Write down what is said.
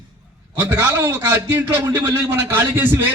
కొంతకాలం ఒక అద్దె ఇంట్లో ఉండి మళ్ళీ మనం ఖాళీ చేసి వేరే.